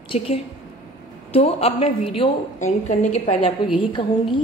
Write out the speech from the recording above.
ठीक है, तो अब मैं वीडियो एंड करने के पहले आपको यही कहूँगी।